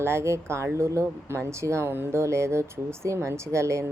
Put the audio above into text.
అలాగే కాళ్ళులో మంచిగా ఉందో లేదో చూసి మంచిగా లేని.